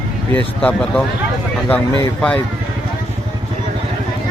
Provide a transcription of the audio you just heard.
Fiesta pa to hanggang May 5.